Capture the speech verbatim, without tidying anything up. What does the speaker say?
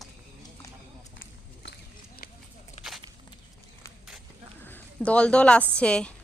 দল দল আসছে।